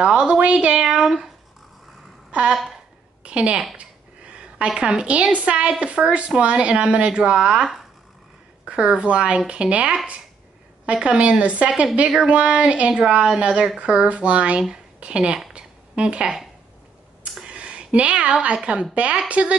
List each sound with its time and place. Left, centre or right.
0.0 s a woman's voice: centre
0.7 s a woman's voice: centre
2.5 s speech: centre
3.3 s a woman's voice: centre
15.5 s a sound: centre
17.4 s a woman's voice: centre